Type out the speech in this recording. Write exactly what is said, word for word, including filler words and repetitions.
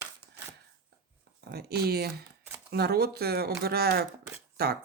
І народ е, обирає так.